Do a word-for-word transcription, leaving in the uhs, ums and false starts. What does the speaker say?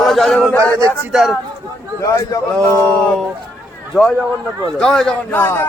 জয় জগন্নাথ। দেখছি তার। জয় জগন্নাথ। জয় জগন্নাথ বলো। জয় জগন্নাথ।